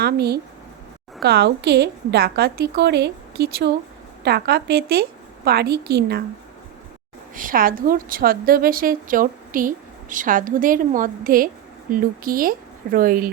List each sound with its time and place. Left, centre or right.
0.0 s a woman's voice: right
7.3 s a woman's voice: right